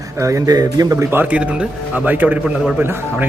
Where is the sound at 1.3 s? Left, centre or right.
Right.